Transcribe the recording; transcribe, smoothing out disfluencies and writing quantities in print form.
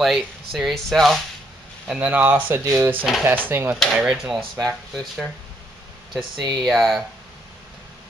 Plate series cell, and then I'll also do some testing with my original SMAC booster to see.